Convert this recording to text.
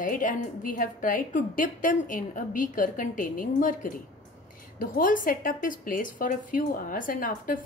And we have tried to dip them in a beaker containing mercury. The whole setup is placed for a few hours, and after